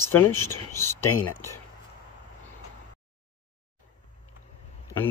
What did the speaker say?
It's finished, stain it. And